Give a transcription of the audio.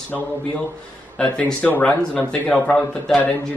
Snowmobile. That thing still runs, and I'm thinking I'll probably put that engine